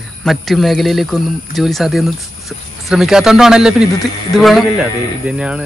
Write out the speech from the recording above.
മറ്റ് മേഖലയിലേക്കൊന്നും ജോലി സാധ്യതയൊന്നും ശ്രമിക്കാത്തതുകൊണ്ടാണല്ലേ പിന്നെ ഇത് വേണം. ഇല്ല, അത് ഇത് തന്നെയാണ്.